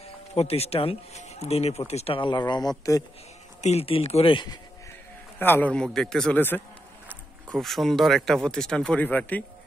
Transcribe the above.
প্রতিষ্ঠান, দিনী প্রতিষ্ঠান আল্লাহর রহমতে তিল তিল করে আলোর মুখ দেখতে চলেছে। খুব সুন্দর একটা প্রতিষ্ঠান পরিপাটি।